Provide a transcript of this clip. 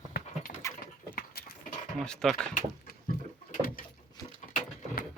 Ось так.